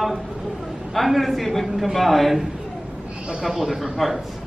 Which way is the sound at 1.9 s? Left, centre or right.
Centre.